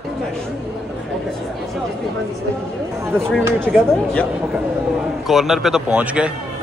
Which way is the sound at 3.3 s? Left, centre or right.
Centre.